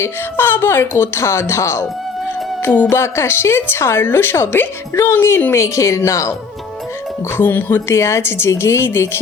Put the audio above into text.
আবার কোথা ধাও, পূব আকাশে ছাড়লো সবে রঙিন মেঘের নাও। ঘুম হতে আজ জেগেই দেখি।